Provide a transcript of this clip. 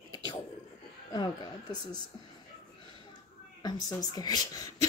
Oh god, this is... I'm so scared.